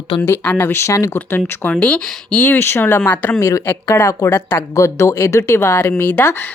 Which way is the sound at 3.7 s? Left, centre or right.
Left.